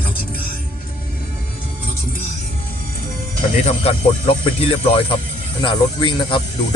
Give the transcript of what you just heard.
เราทำได้ เราทำได้ คันนี้ทำการปลดล็อกเป็นที่เรียบร้อยครับขณะรถวิ่งนะครับดู